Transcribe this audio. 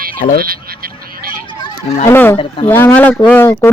Hello. Hello, ಯಾವ ಮಾಲಕ್?